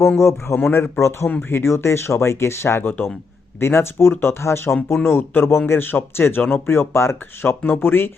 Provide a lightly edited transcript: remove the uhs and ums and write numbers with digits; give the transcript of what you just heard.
বঙ্গ ভ্রমণের প্রথম ভিডিওতে সবাইকে স্বাগতম। দিনাজপুর তথা সম্পূর্ণ উত্তরবঙ্গের সবচেয়ে জনপ্রিয় পার্ক স্বপ্নপুরী।